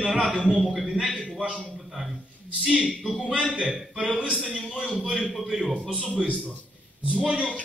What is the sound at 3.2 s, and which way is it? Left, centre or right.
Speech, right.